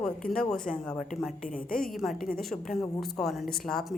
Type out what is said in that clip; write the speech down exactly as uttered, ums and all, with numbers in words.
కింద పోసాం కాబట్టి మట్టిని అయితే ఈ మట్టిని అయితే శుభ్రంగా ఊడ్చుకోవాలండి స్లాబ్.